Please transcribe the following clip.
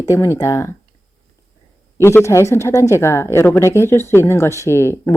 때문이다. 이제 자외선 차단제가 여러분에게 해줄 수 있는 것이.